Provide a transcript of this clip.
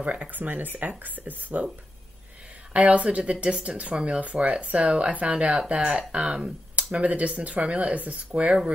Over x minus x is slope. I also did the distance formula for it. So I found out that, remember the distance formula is the square root.